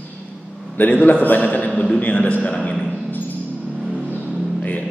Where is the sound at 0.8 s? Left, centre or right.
Left.